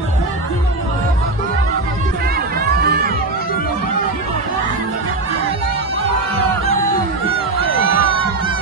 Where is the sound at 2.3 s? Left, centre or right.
Right.